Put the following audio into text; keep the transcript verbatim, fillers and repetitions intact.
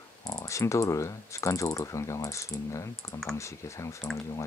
어, 심도를 직관적으로 변경할 수 있는 그런 방식의 사용성을 이용할.